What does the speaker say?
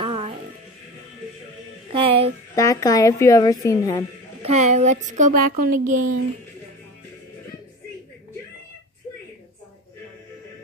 Okay. That guy, if you ever seen him. Okay, let's go back on the game.